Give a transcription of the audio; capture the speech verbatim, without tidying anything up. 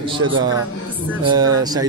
الأستاذة آه، سعيدة.